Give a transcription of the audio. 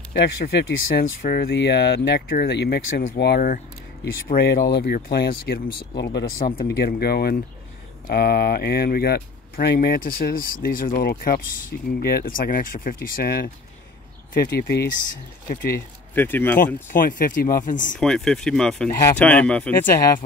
Extra 50 cents for the nectar that you mix in with water. You spray it all over your plants to get them a little bit of something to get them going. And we got praying mantises. These are the little cups you can get. It's like an extra 50 cent, 50 a piece, 50 muffins. 0.50 muffins. 0.50 muffins. Half tiny muffins. It's a half.